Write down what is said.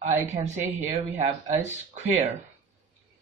I can say here we have a square.